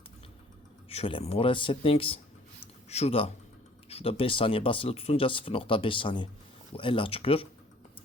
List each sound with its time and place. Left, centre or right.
0.9 s speech: left